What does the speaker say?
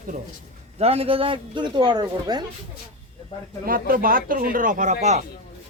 যারা নিতে চান দ্রুত অর্ডার করবেন। মাত্র 72 ঘন্টার অফার আপা।